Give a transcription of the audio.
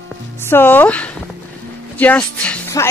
So just 5.